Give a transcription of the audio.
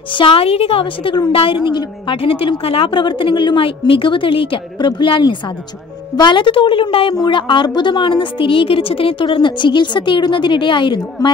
ശാരീരിക അവശതകൾ ഉണ്ടായിരുന്നെങ്കിലും പഠനത്തിലും കലാപ്രവർത്തനങ്ങളിലുമായി മികവ് തെളിയിക്കാൻ പ്രഭുലാലിന് സാധിച്ചു. വലതു തോളിലുണ്ടായ മുഴ അർബുദമാണെന്ന് സ്ഥിരീകരിച്ചതിനെ തുടർന്ന് ചികിത്സ തേടുന്നതിനിടെയായിരുന്നു.